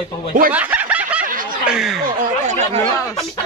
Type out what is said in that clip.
Huway.